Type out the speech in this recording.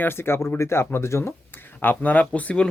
আসছি কাপড় বিডিতে আপনাদের জন্য। আপনারা পসিবল।